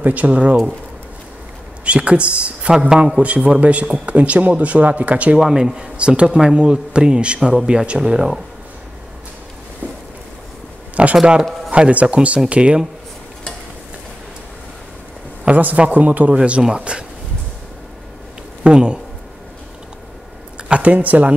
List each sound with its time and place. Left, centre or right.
0.0 s speech: right
1.9 s speech: right
5.4 s speech: centre
11.0 s a sound: right
11.7 s speech: right
15.4 s a woman's voice: right
18.6 s speech: centre
20.5 s speech: right